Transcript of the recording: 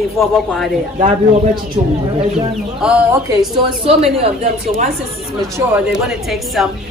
Daabi, wɔbɛkyekyɛ mu. Oh, okay. So many of them. So once it's mature, they're going to take some.